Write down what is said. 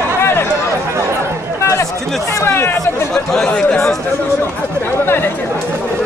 سكنت.